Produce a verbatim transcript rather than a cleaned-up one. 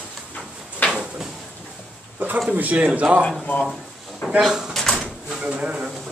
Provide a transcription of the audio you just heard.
Dat gaat de museum het aan, maar kijk.